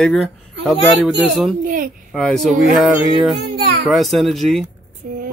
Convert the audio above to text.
Xavier, help Daddy with this one. All right, so we have here Grass Energy.